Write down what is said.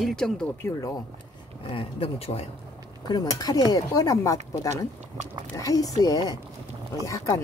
1 정도 비율로 너무 좋아요. 그러면 카레의 뻔한 맛보다는 하이스의 약간.